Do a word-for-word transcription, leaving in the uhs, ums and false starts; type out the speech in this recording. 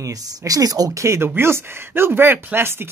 Is actually it's okay. The wheels, they look very plasticky.